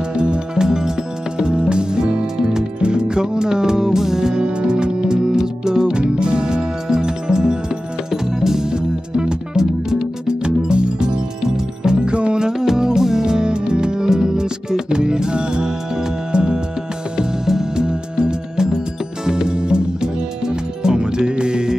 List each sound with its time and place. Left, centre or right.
0.1 s music: right
0.6 s music: centre
1.4 s music: right; by 8.6 s centre
8.6 s music: right
10.2 s music: right
12.4 s music: centre
17.5 s music: centre
17.8 s music: right